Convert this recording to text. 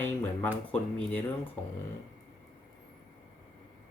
เหมือนบางคนมีในเรื่องของ